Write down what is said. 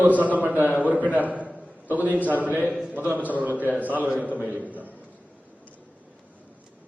சட்டமன்ற உறுப்பினர் தொகுதியின் சார்பிலே முதலமைச்சர் அவர்களுக்கு சால்வை அணிவித்து மகிழ்கிறார்.